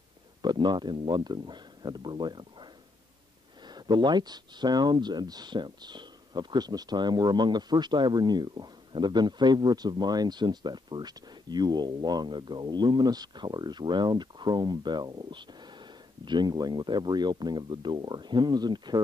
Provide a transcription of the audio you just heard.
But not in London and Berlin. The lights, sounds, and scents of Christmas time were among the first I ever knew, and have been favorites of mine since that first Yule long ago. Luminous colors, round chrome bells, jingling with every opening of the door, hymns and carols.